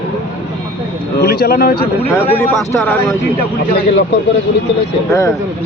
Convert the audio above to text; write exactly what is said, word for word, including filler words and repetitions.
গুলি চালানো হয়েছে? হ্যাঁ, গুলি পাঁচটা রান হয়েছে। আপনাকে লক্ষ্য করে গুলি চলেছে? হ্যাঁ।